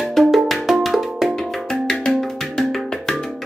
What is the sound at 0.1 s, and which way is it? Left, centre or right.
Music, centre.